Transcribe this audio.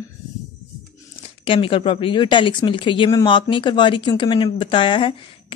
Chemical property जो italics में लिखी है, ये मैं मार्क नहीं करवा रही क्योंकि मैंने बताया है।